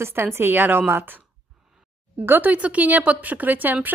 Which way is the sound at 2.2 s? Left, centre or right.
Right.